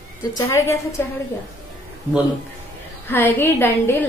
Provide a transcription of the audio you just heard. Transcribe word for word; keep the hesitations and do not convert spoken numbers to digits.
जो चढ़ गया था चढ़ गया। बोलो। हरी डंडी।